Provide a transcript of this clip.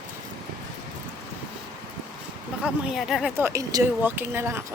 Baka mangyari na to, enjoy walking na lang ako.